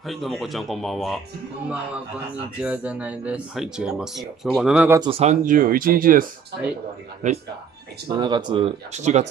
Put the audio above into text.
はい、どうもこんちゃん、こんばんは。こんばんは、こんにちはじゃないです。はい、違います。今日は7月31日です。はい。はい。7月、7月。